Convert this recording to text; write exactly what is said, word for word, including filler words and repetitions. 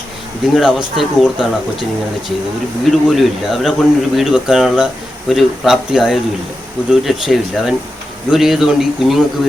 ഇതുങ്ങളുടെ അവസ്ഥയൊക്കെ ഓർത്താണ് ആ കൊച്ചിന് ഇങ്ങനെയൊക്കെ ചെയ്തത്. ഒരു വീട് പോലും ഇല്ല. അവരെ കൊണ്ടൊരു വീട് വെക്കാനുള്ള ഒരു പ്രാപ്തി ആയതുമില്ല, ഒരു രക്ഷയുമില്ല. അവൻ ജോലി ചെയ്തുകൊണ്ട് ഈ കുഞ്ഞുങ്ങൾക്ക്.